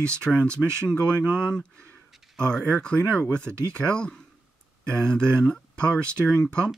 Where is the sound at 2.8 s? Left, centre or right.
Centre.